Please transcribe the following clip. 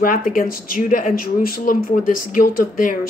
Wrath against Judah and Jerusalem for this guilt of theirs.